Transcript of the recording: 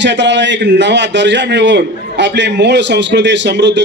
क्षेत्राला एक नवा दर्जा मिळवून आपले मूळ संस्कृती समृद्ध.